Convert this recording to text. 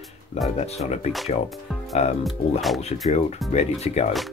Though that's not a big job. All the holes are drilled, ready to go.